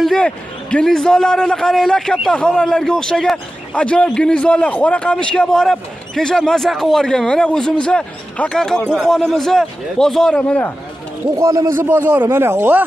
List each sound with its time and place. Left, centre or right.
0.0 s a man's voice: centre
11.3 s speech: right